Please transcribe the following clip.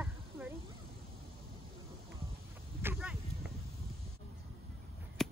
Ready? Strike.